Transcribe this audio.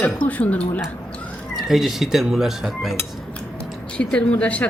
খুব সুন্দর মূলা। এই যে শীতের মূলার স্বাদ পাই গেছে। শীতের মূলার স্বাদ।